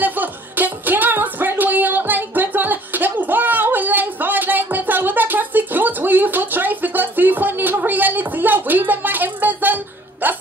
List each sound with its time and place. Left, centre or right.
0.0 s music: right
10.2 s hiccup: right